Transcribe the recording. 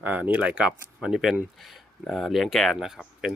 นี่ไหลกลับอันนี้เป็น เลี้ยงแกนนะครับเป็น